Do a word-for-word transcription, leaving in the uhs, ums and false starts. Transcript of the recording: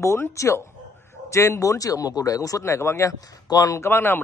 bốn triệu, trên bốn triệu một cục đẩy công suất này các bác nhé. Còn các bác nào mà